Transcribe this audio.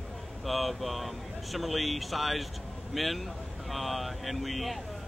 of similarly sized men, and we